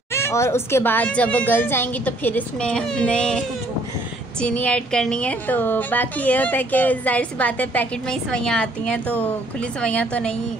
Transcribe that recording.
और उसके बाद जब वो गल जाएंगी तो फिर इसमें हमने चीनी ऐड करनी है। तो बाकी ये होता है कि ज़ाहिर सी बात है पैकेट में ही सेवइयाँ आती हैं, तो खुली सेवइयाँ तो नहीं।